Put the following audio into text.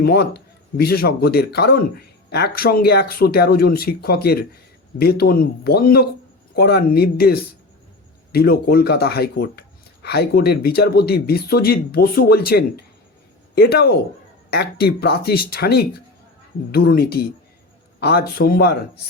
মত বিশেষজ্ঞদের। কারণ একসঙ্গে 113 জন শিক্ষকের বেতন বন্ধ করার নির্দেশ দিল কলকাতা হাইকোর্ট। হাইকোর্টের বিচারপতি বিশ্বজিৎ বসু বলছেন, এটাও একটি প্রাতিষ্ঠানিক দুর্নীতি। আজ সোমবার।